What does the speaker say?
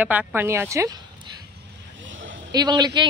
Back பண்ணியாச்சு. இவங்களுக்கே.